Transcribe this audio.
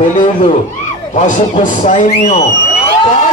తెలీదు. పసుపు సైన్యం.